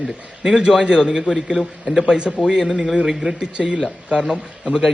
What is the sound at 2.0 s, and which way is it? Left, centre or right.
Speech, right.